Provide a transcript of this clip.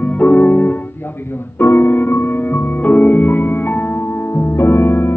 See, I'll be going.